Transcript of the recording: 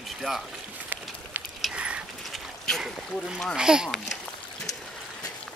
Dock. That's a quarter mile long.